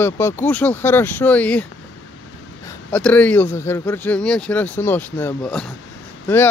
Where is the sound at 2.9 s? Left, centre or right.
Centre.